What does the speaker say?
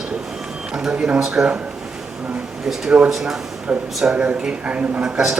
అందరికీ నమస్కారం. మన గెస్ట్గా వచ్చిన ప్రదీప్ సార్ గారికి అండ్ మన కస్టమర్.